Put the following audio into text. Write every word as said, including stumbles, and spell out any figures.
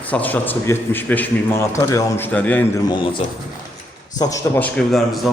Satışa çıxıb yetmiş beş min manata, real müştəriyə endirim olunacaq. Satışda başqa evlərimiz də.